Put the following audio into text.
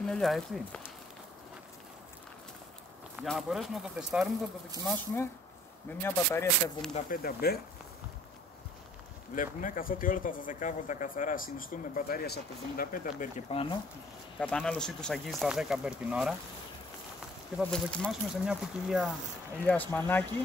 Την ελιά, έτσι. Για να μπορέσουμε να το τεστάρουμε θα το δοκιμάσουμε με μια μπαταρία στα 75 αμπέρ. Βλέπουμε, καθότι όλα τα 12 βόλτα καθαρά συνιστούμε μπαταρίες από 75 αμπέρ και πάνω. Κατανάλωσή τους αγγίζει τα 10 αμπέρ την ώρα. Και θα το δοκιμάσουμε σε μια ποικιλία ελιάς μανάκι.